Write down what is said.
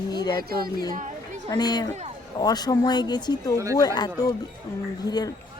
ভিড়, এত ভিড়, মানে অসময়ে গেছি তবুও এত ভিড়ের।